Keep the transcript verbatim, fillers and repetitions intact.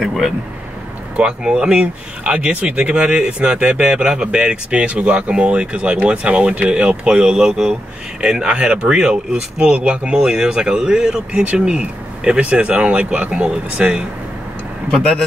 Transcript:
They would. Guacamole. I mean, I guess when you think about it, it's not that bad, but I have a bad experience with guacamole because, like, one time I went to El Pollo Loco and I had a burrito. It was full of guacamole and there was like a little pinch of meat. Ever since, I don't like guacamole the same. But that